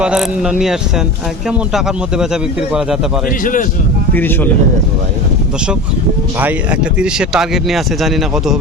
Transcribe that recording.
বাজারে নিয়ে আসছেন, কেমন টাকার মধ্যে বেচা বিক্রি করা যেতে পারে? 30 হলে। দর্শক ভাই একটা 30-এর টার্গেট নিয়ে আসে, জানি না কত হবে।